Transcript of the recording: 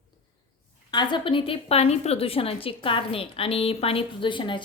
आज आपण इथे पाणी प्रदूषणाची कारणे आणि पाणी प्रदूषणाचे.